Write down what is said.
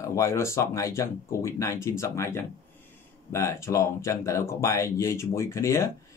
Virus សពថ្ងៃអញ្ចឹង COVID-19 សពថ្ងៃអញ្ចឹង បាទ ឆ្លងអញ្ចឹង តែនៅក្បែរនិយាយជាមួយគ្នា។